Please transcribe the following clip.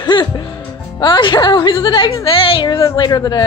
Oh no, it's the next day, or is it later in the day?